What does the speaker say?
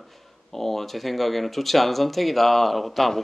제 생각에는 좋지 않은 선택이다라고 딱.